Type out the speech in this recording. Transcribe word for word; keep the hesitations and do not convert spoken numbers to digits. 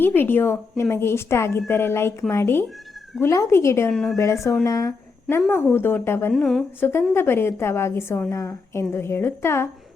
ಈ ವಿಡಿಯೋ ನಿಮಗೆ ಇಷ್ಟ ಆಗಿದ್ದರೆ ಲೈಕ್ ಮಾಡಿ. ಗುಲಾಬಿ ಗಿಡವನ್ನು ಬೆಳೆಸೋಣ, ನಮ್ಮ ಹೂದೋಟವನ್ನು ಸುಗಂಧಭರಿತವಾಗಿಸೋಣ ಎಂದು ಹೇಳುತ್ತಾ.